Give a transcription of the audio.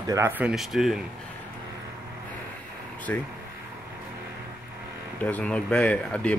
That I finished it, and see, it doesn't look bad. I did.